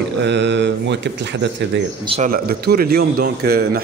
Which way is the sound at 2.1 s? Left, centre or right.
Right.